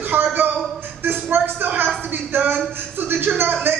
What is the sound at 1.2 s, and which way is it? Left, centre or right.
Speech, right.